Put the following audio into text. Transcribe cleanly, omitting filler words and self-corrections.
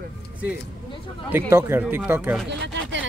Sí. TikToker, TikToker. Yo la cartera.